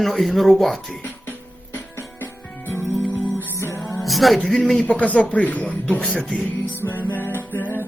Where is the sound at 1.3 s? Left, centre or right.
Left.